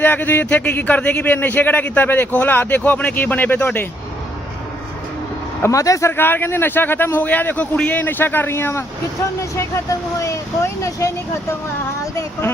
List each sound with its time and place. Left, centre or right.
0.0 s a man's voice: left
5.6 s a man's voice: left